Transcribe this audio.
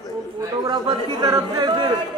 Photographer की तरफ से।